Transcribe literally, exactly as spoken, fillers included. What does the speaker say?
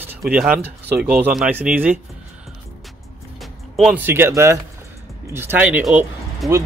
With your hand so it goes on nice and easy. Once you get there, you just tighten it up with